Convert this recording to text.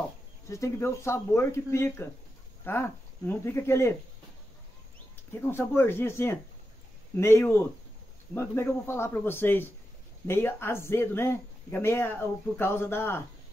Vocês têm que ver o sabor que fica, tá? Não fica aquele... Fica um saborzinho assim, meio... Como é que eu vou falar pra vocês? Meio azedo, né? Fica meio por causa da...